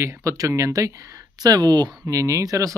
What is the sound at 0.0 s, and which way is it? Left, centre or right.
Speech, right.